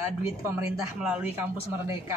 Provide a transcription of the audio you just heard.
Duit pemerintah melalui Kampus Merdeka.